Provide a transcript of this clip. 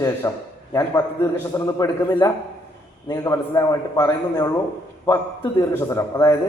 ശേഷം ഞാൻ 10 ദീർഘശ്വസനം ഇപ്പോൾ എടുക്കുന്നില്ല, നിങ്ങൾക്ക് മനസ്സിലാകാൻ വേണ്ടി പറയുന്നതേ ഉള്ളൂ. 10 ദീർഘശ്വസനം, അതായത്.